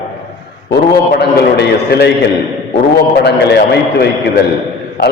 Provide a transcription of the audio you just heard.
உருவப்படங்களுடைய சிலைகள், உருவப்படங்களை அமைத்து வைக்குதல்.